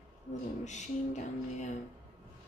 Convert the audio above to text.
Little machine down there.